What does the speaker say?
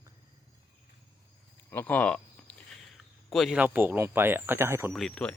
แล้วก็ กล้วยที่เราปลูกลงไปอ่ะก็จะให้ผลผลิตด้วย